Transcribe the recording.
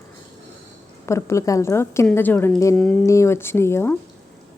Purple colour కింద చూడండి ఎన్ని వచ్చినాయో.